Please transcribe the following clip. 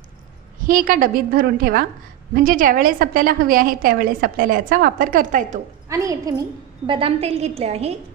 हे एका डबीत भरून ठेवा, म्हणजे ज्यावेळेस आपल्याला हवे आहे त्यावेळेस आपल्याला याचा वापर करता येतो. आणि येथे मी बदाम तेल घेतले आहे.